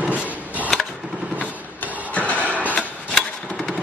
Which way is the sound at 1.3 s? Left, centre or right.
Right.